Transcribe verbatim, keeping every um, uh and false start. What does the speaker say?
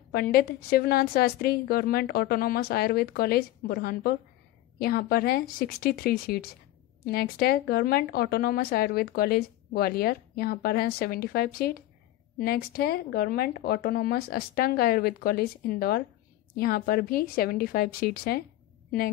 Pandit Shivnath Shastri government autonomous Ayurveda college Burhanpur, यहाँ पर है sixty three seats. Next है government autonomous Ayurveda college Gwalior, यहाँ पर है seventy five seat. Next है government autonomous Ashtanga Ayurveda college Indore, यहाँ पर भी seventy five seats हैं। नेक्स्ट।